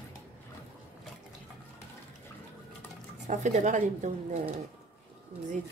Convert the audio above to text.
صافي دابا غادي نبداو نزيد.